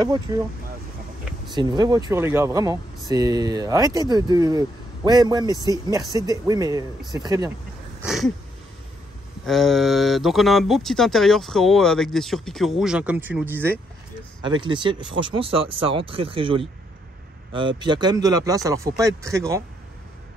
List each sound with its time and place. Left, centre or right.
1.5 s speech: centre
8.0 s wheeze: centre
9.5 s speech: centre